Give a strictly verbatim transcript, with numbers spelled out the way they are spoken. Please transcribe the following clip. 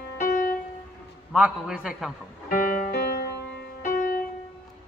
Michael, where does that come from?